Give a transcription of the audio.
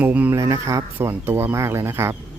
มุมเลยนะครับ ส่วนตัวมากเลยนะครับ